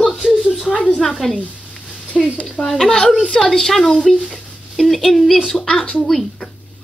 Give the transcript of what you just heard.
Got 2 subscribers now, Kenny. 2 subscribers. And I only started this channel a week. In this actual week.